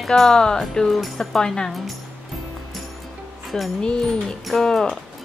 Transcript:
ก็ดู spoil หนัง ส่วนนี่ก็